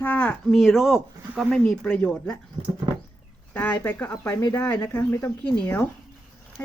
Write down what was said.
ถ้ามีโรคก็ไม่มีประโยชน์ละ ตายไปก็เอาไปไม่ได้นะคะ ไม่ต้องขี้เหนียว